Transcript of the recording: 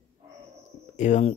এবং।